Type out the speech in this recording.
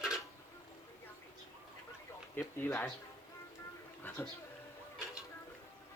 เก็บดีหลาย